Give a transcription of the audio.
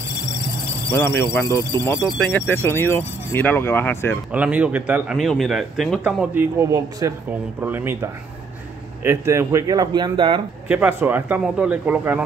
Bueno, amigo, cuando tu moto tenga este sonido, mira lo que vas a hacer. Hola, amigo, ¿qué tal? Amigo, mira, tengo esta motico Boxer con un problemita. Fue que la fui a andar. ¿Qué pasó? A esta moto le colocaron